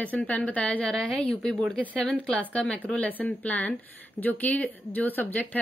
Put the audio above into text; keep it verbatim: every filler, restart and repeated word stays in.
Lesson plan बताया जा रहा है U P board के सेवेंथ क्लास का macro lesson plan, जो कि जो सब्जेक्ट है।